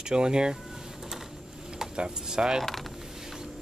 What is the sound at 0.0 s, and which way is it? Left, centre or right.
Speech, centre.